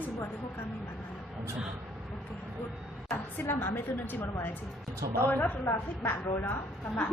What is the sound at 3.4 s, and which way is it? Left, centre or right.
Speech, left.